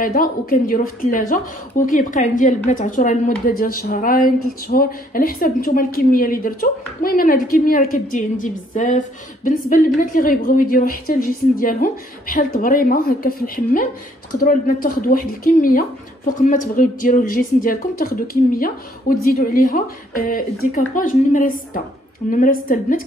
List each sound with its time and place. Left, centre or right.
0.0 s a woman's voice: left